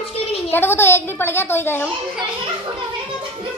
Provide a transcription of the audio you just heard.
क्या तो वो तो एक भी पड़ गया तो ही गए हम।